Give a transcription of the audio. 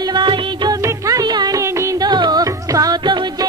حلوائي جو مٺائي آڻي ڏيندو، ڀاءُ ته هجي.